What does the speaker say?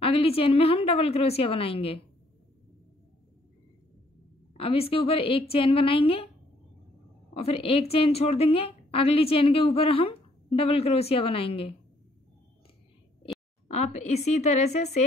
अगली चेन में हम डबल क्रोशिया बनाएंगे। अब इसके ऊपर एक चेन बनाएंगे और फिर एक चेन छोड़ देंगे, अगली चेन के ऊपर हम डबल क्रोशिया बनाएंगे। आप इसी तरह से।